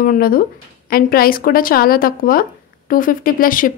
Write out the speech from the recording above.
ఉండదు. And price కూడా చాలా తక్కువ, 250 ప్లస్ షిప్పింగ్.